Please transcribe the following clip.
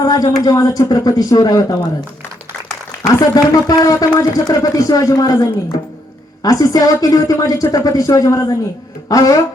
राजा म्हणजे माझा छत्रपती शिवराय होता महाराज. असा धर्म पाळला होता माझ्या छत्रपती शिवाजी महाराजांनी. अशी सेवा केली होती माझ्या छत्रपती शिवाजी महाराजांनी. अहो.